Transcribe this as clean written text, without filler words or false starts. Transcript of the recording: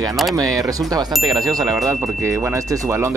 Ganó y me resulta bastante graciosa, la verdad, porque bueno, este es su balón de